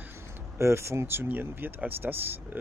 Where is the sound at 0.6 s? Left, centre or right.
Right.